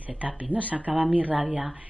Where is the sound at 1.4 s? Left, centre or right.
Right.